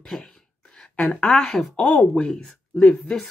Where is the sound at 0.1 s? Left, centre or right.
Centre.